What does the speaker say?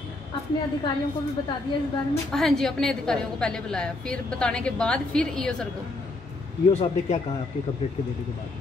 अपने अधिकारियों को भी बता दिया इस बारे में? हाँ जी, अपने अधिकारियों को पहले बुलाया, फिर बताने के बाद फिर ईओ सर को। ईओ साहब ने क्या कहा आपकी कंप्लेंट के देने के बाद?